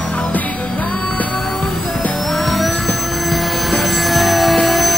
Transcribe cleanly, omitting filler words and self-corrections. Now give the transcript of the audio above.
I'll be the roundabout.